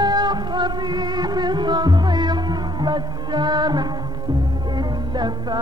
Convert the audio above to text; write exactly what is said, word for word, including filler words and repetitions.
حبيبي صحيح ما تسامح إلا في.